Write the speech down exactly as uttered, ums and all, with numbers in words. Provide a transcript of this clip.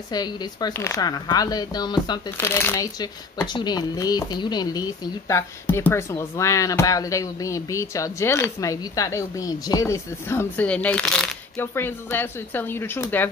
Tell you this person was trying to holler at them or something to that nature, but you didn't listen. You didn't listen. You thought that person was lying about it. They were being bitch or jealous. Maybe you thought they were being jealous or something to that nature. But your friends was actually telling you the truth. That